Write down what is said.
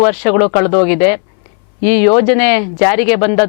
ವರ್ಷಗಳು ಕಳೆದೋಗಿದೆ. ಈ ಯೋಜನೆ ಜಾರಿಗೆ ಬಂದ.